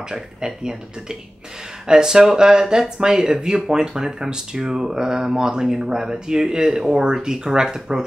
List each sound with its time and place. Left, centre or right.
1.9 s speech: centre